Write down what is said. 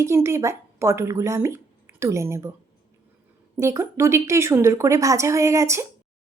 কিন্তু এবার পটলগুলো আমি তুলে নেব। দেখুন দুদিকটাই সুন্দর করে ভাজা হয়ে গেছে।